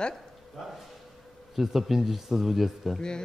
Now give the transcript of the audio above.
Tak? Czy 150, 120? Nie.